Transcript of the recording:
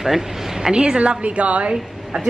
And here's a lovely guy.